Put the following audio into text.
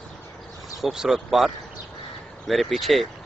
खूबसूरत पार्क मेरे पीछे।